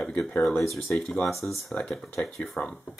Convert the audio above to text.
Have a good pair of laser safety glasses that can protect you from